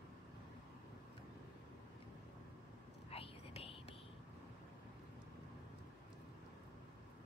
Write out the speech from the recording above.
Are you the baby?